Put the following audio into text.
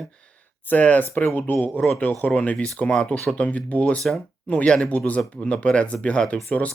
Це з приводу роти охорони військкомату, що там відбулося. Ну, я не буду наперед забігати, все.